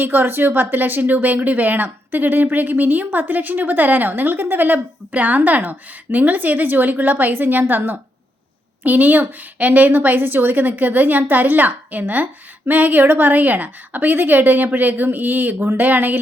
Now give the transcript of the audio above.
കുറച്ച് 10 ലക്ഷം രൂപയും കൂടി വേണം. ഇത് കിട്ടുമ്പോഴേക്കും ഇനിയും 10 ലക്ഷം രൂപ തരാനോ? നിങ്ങൾക്ക് എന്താ വല്ല ഭ്രാന്താണോ? നിങ്ങൾ ചെയ്ത ജോലിക്കുള്ള പൈസ ഞാൻ തന്നു, ഇനിയും എന്റെ കയ്യിൽ നിന്ന് പൈസ ചോദിക്കാൻ നിൽക്കരുത്, ഞാൻ തരില്ല എന്ന് മേഘയോട് പറയുകയാണ്. അപ്പോൾ ഇത് കേട്ട് കഴിഞ്ഞപ്പോഴേക്കും ഈ ഗുണ്ടയാണെങ്കിൽ